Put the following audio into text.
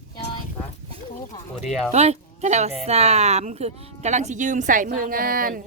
จอย ฮะ คู่ผา ผู้เดียว เฮ้ย ก็ได้ว่าสาม คือกำลังสิยืมใส่มืองาน